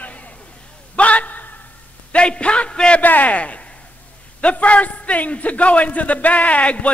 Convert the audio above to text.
But they packed their bag. The first thing to go into the bag was